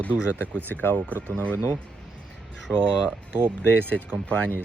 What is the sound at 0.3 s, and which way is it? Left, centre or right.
Speech, right.